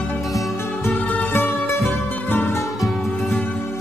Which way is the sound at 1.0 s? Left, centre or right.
Left.